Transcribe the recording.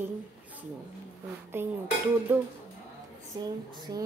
Sim, eu tenho tudo. Sim.